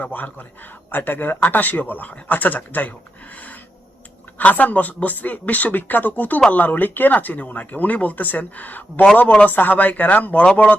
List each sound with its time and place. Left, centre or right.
0.0 s speech: left
3.3 s a sound: left
4.4 s speech: left
9.5 s speech: left